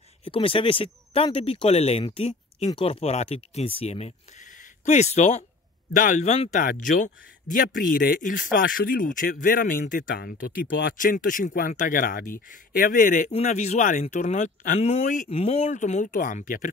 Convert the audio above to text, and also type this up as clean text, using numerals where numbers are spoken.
È come se avesse tante piccole lenti incorporate tutte insieme. Questo dà il vantaggio di aprire il fascio di luce veramente tanto, tipo a 150 gradi, e avere una visuale intorno a noi molto molto ampia. Per